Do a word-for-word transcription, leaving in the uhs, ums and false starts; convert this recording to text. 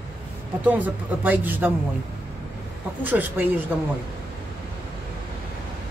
Потом поедешь домой. Покушаешь, поедешь домой.